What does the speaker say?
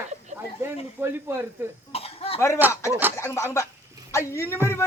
அதுதான் எனக்கு கொலிப்பு வருது. வருவா. அங்க அங்க இந்த மாதிரி.